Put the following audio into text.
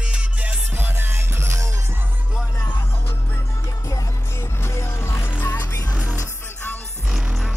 That's one eye closed, one eye open. You can't get real like I be proofing. I'm sick.